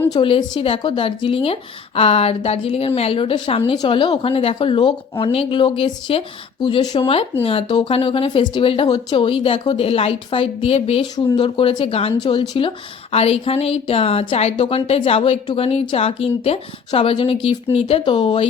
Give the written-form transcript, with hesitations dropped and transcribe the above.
চলে এসেছি দেখো দার্জিলিংয়ের, আর দার্জিলিংয়ের ম্যাল রোডের সামনে চলো। ওখানে দেখো লোক, অনেক লোক এসছে পুজোর সময়। তো ওখানে ওখানে ফেস্টিভ্যালটা হচ্ছে। ওই দেখো লাইট ফাইট দিয়ে বেশ সুন্দর করেছে, গান চলছিল। আর এইখানে এই চায়ের দোকানটায় যাবো একটুখানি চা কিনতে, সবার জন্য গিফট নিতে। তো এই।